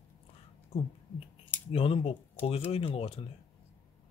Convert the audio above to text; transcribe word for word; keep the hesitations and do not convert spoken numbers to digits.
그 여는 법 거기 써 있는 것 같은데.